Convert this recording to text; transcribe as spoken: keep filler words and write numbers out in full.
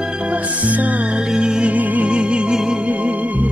Pasali.